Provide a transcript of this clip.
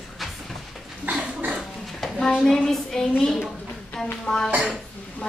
My name is Amy, and my